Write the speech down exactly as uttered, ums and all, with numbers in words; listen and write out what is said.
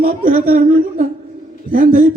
মাফ করে তারা না। হ্যাঁ।